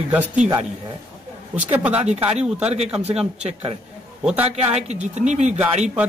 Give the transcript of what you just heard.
गश्ती गाड़ी है उसके पदाधिकारी उतर के कम से कम चेक करें। होता क्या है कि जितनी भी गाड़ी पर